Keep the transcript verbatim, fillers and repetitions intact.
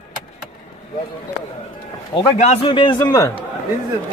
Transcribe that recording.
Aka, gazmi, benzinmi? Benzin.